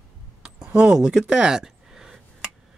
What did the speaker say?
Oh, look at that.